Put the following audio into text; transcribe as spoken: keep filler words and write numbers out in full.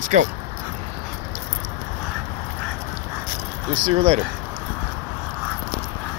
Let's go. We'll see her later.